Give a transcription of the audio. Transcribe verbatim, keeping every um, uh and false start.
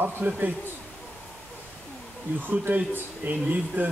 Hartlikheid, u goedheid en liefde.